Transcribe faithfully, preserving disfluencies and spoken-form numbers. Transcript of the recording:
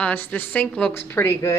Us, the sink looks pretty good.